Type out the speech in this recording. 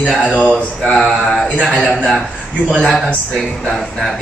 Inaalam na yung mga lahat ng strength natin.